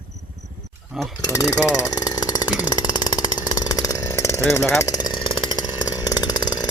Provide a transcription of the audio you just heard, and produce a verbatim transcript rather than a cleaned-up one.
เอาตอนนี้ก็ เริ่มแล้วครับ